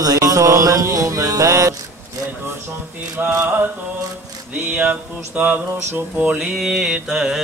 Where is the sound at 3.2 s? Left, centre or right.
Right.